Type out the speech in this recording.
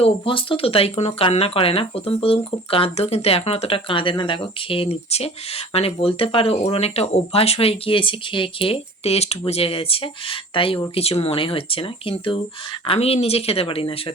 অভ্যস্ত তো, তাই কোনো কান্না করে না। প্রথম প্রথম খুব কাঁদতো, কিন্তু এখন অতটা কাঁদে না। দেখো খেয়ে নিচ্ছে, মানে বলতে পারো ওর অনেকটা অভ্যাস হয়ে গিয়েছে, খেয়ে খেয়ে টেস্ট বুঝে গেছে, তাই ওর কিছু মনে হচ্ছে না। কিন্তু আমি নিজে খেতে পারি না।